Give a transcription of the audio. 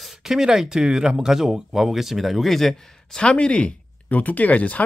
케미라이트를 한번 가져와 보겠습니다. 요게 이제 4mm, 요 두께가 이제